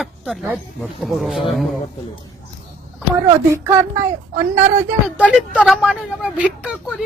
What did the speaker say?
আমার অধিকার নাই। অন্যান্য যে দলিতরা মানুষ আমরা ভিক্ষা করি।